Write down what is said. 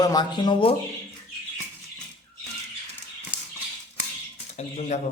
মাখিয়ে নেবো একদম। দেখো।